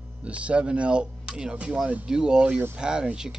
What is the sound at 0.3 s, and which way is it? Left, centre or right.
Speech, right.